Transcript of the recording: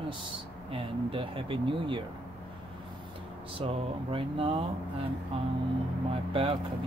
And Happy New Year. So right now I'm on my balcony.